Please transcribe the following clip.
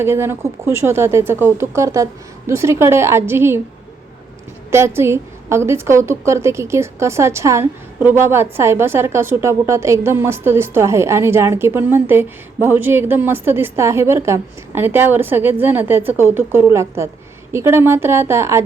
सगळेजण खूप खुश होतात, त्याचं कौतुक करतात. दुसरीकडे आजीही त्याची अगदीच कौतुक करते की की कसा छान रुबाबात साहेबासारखा सुटाबुटात एकदम मस्त दिसतो आहे. आणि जानकी पण म्हणते, भाऊजी एकदम मस्त दिसत आहे बरं का. आणि त्यावर सगळेच जण त्याचं कौतुक करू लागतात. इकडे मात्र आता.